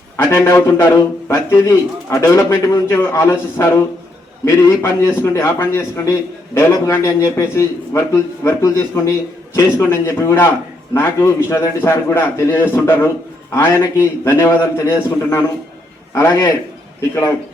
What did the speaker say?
Attend అవుతుంటారు. ప్రతిదీ ఆ డెవలప్మెంట్ గురించి ఆలోచిస్తారు. మీరు ఈ పని చేసుకోండి, ఆ పని చేసుకోండి, డెవలప్ కాండి అని చెప్పేసి వర్కులు చేసుకోండి చేసుకోండి అని చెప్పి కూడా నాకు విశ్వనాథ్ రెడ్డి సార్ కూడా తెలియజేస్తుంటారు. ఆయనకి ధన్యవాదాలు తెలియజేసుకుంటున్నాను. అలాగే ఇక్కడ.